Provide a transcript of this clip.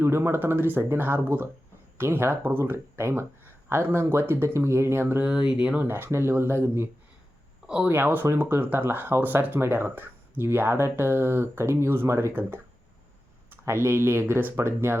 Video ಮಾಡ್ತಾನಂದ್ರೆ ಈ ಸದ್ಯನ ಹಾರ್ಬೋದು, ಏನು ಹೇಳಕ್ಕೆ ಬರೋದಿಲ್ಲ ರೀ ಟೈಮ. ಆದ್ರೆ ನಂಗೆ ಗೊತ್ತಿದ್ದಕ್ಕೆ ನಿಮ್ಗೆ ಹೇಳಿ ಅಂದ್ರೆ, ಇದೇನೋ ನ್ಯಾಷ್ನಲ್ ಲೆವೆಲ್ದಾಗ ಅವ್ರು ಯಾವ ಸುಳಿ ಮಕ್ಳು ಇರ್ತಾರಲ್ಲ, ಅವ್ರು ಸರ್ಚ್ ಮಾಡ್ಯಾರಂತ, ಇವು ಯಾಡಟ್ ಕಡಿಮೆ ಯೂಸ್ ಮಾಡ್ಬೇಕಂತ. ಅಲ್ಲೇ ಇಲ್ಲೇ ಎಗ್ ರೈಸ್ ಬಡದ್ನ್ಯಾ.